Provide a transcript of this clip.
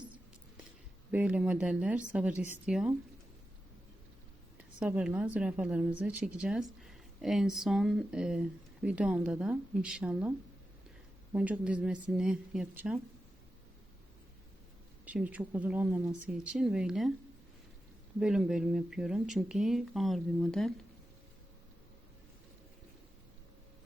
Böyle modeller sabır istiyor. Sabırla zürafalarımızı çekeceğiz. En son videomda da inşallah boncuk dizmesini yapacağım. Şimdi çok uzun olmaması için böyle bölüm bölüm yapıyorum. Çünkü ağır bir model.